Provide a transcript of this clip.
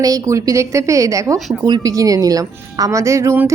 এই কুলপি দেখতে পেয়ে দেখো কুলপি কিনে নিলাম। আমাদের রুম।